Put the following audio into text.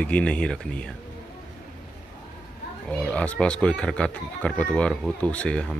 नहीं रखनी है। और आसपास कोई खरपतवार हो तो उसे हम।